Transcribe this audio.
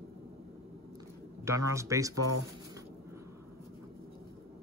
Donruss Baseball.